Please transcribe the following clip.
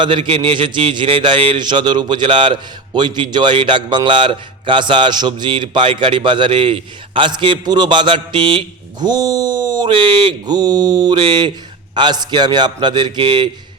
আপনাদেরকে নিয়ে এসেছি ঝিনাইদহের সদর উপজেলার ঐতিহ্যবাহী ডাকবাংলার কাঁচা সবজির পাইকারি বাজারে। আজকে পুরো বাজারটি ঘুরে ঘুরে আজকে আমি আপনাদেরকে